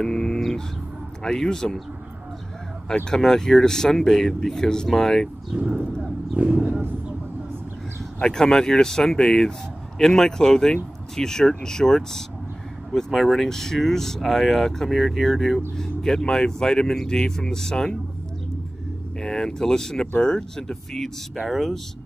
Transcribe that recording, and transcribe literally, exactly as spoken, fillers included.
And I use them. I come out here to sunbathe because my... I come out here to sunbathe in my clothing, t-shirt and shorts, with my running shoes. I uh, come here, here to get my vitamin D from the sun and to listen to birds and to feed sparrows.